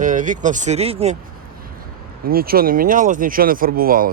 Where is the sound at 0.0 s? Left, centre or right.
Right.